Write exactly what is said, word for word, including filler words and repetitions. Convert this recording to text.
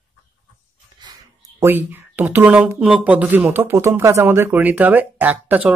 ওই তোমার তুলনামূলক পদ্ধতির মতো প্রথম কাজ আমাদের করে নিতে হবে একটা চলক।